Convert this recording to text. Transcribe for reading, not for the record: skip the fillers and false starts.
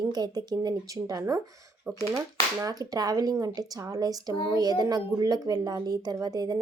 Link అయితే కింద నిచ్చుంటాను, ఓకేనా. నాకు ట్రావెలింగ్ అంటే చాలా ఇష్టము. ఏదన్నా గుళ్ళకి వెళ్ళాలి, తర్వాత ఏదైనా.